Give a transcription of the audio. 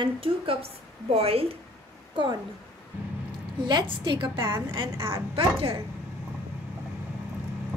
And 2 cups boiled corn. Let's take a pan and add butter.